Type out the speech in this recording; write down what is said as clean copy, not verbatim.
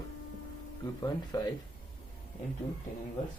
2.5 into 10 inverse.